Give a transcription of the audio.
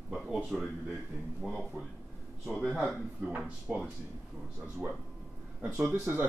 but also regulating monopoly. So they had influence, policy influence as well. And so this is, I